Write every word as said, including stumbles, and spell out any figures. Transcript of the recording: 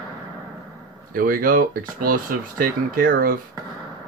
Here we go. Explosives taken care of.